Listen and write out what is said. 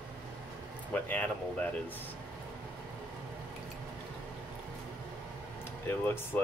What animal that is. It looks